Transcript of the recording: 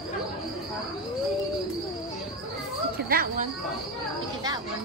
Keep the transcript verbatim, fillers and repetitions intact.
Look at that one. Look at that one.